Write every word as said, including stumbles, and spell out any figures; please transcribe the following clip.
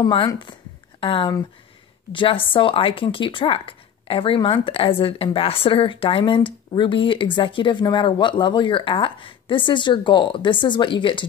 Month, um, just so I can keep track. Every month as an ambassador, diamond, ruby, executive, no matter what level you're at, this is your goal. This is what you get to